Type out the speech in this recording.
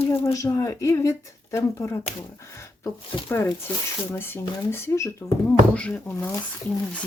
Я вважаю, і від температури. Тобто перець, якщо насіння не свіже, то воно може у нас і не.